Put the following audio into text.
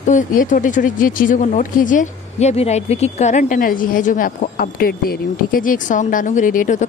तो ये छोटी छोटी ये चीज़ों को नोट कीजिए। ये अभी राइट वे की करंट एनर्जी है जो मैं आपको अपडेट दे रही हूँ, ठीक है जी। एक सॉन्ग डालूंगी, रिलेट हो तो।